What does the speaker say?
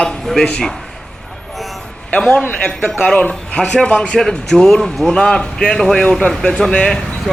বেশি। এমন একটা কারণ হাঁসের মাংসের ঝোল বোনা ট্রেন্ড হয়ে ওঠার পেছনে।